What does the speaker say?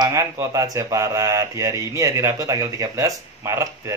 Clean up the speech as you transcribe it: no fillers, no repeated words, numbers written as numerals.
Kota Jepara. Di hari ini hari Rabu tanggal 13 Maret.